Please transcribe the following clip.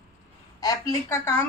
Applique का काम।